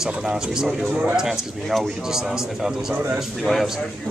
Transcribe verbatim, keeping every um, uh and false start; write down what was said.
Up a notch. We start to get a little more intense because we know we can just uh, sniff out those, uh, those free layups.